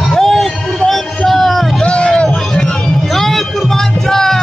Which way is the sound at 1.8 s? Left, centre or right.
Left.